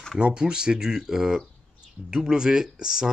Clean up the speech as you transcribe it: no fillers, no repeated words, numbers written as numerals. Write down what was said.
L'ampoule, c'est du W5.